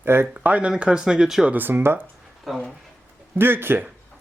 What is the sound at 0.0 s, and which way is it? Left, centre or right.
Speech, right.